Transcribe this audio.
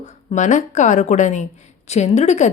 మనఃకారకుడని, చంద్రుడికి.